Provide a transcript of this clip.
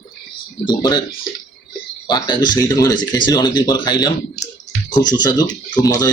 দুপুরে পাকটা একটু সেই রকমের হয়েছে, খেয়েছিল অনেকদিন পর খাইলাম, খুব সুস্বাদু, খুব মজা।